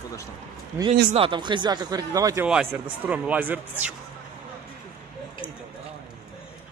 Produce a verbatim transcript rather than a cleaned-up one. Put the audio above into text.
Ну я не знаю, там хозяйка говорит, давайте лазер достроим, лазер.